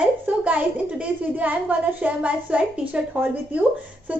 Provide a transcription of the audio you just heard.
So guys, in today's video I am gonna share my sweat t-shirt haul with you. So